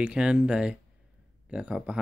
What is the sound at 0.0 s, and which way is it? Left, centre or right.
Speech, centre.